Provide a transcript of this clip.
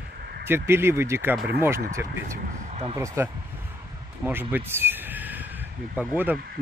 Терпеливый декабрь, можно терпеть его. Там просто, может быть, и погода.